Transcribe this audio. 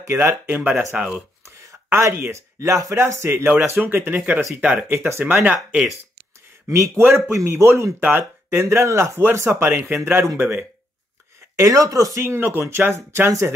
Quedar embarazados. Aries, la frase, la oración que tenés que recitar esta semana es: mi cuerpo y mi voluntad tendrán la fuerza para engendrar un bebé. El otro signo con chances